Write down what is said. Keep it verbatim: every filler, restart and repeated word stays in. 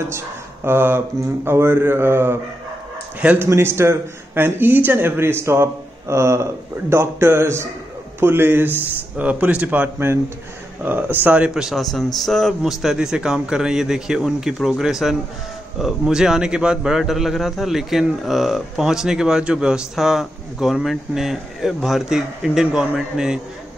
Uh, our uh, health minister and each and every stop, uh, doctors, police, uh, police department, uh, सारे प्रशासन सब मुस्तैदी से काम कर रहे हैं। ये देखिए उनकी प्रोग्रेशन। मुझे आने के बाद बड़ा डर लग रहा था, लेकिन पहुंचने के बाद जो व्यवस्था गवर्नमेंट ने, भारतीय इंडियन गवर्नमेंट ने।